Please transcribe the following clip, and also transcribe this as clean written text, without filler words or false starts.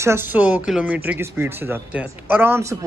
600 kilometre की speed से जाते हैं तो आराम से।